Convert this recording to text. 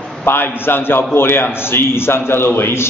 8以上叫过量，11以上叫做危险。